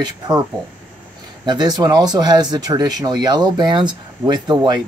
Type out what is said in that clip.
Purple. Now this one also has the traditional yellow bands with the white